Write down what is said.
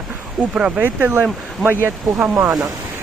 управителем маєтку Гамана.